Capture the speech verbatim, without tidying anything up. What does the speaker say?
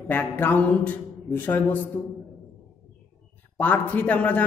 Background, বিষয়বস্তু। Part থ্রিতে আমরা জানব।